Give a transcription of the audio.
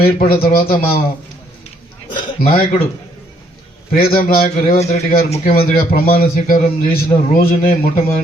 ఏర్పడిన తర్వాత మా నాయకుడు ప్రియతమ నాయకుడు రేవంత్ రెడ్డి గారు ముఖ్యమంత్రిగా ప్రమాణ స్వీకారం చేసిన రోజునే మొట్టమొదటి.